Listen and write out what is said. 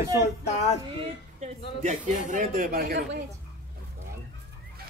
Soltaste. De aquí enfrente para que no.